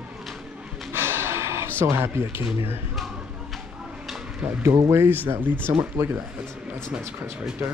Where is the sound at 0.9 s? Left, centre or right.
Right.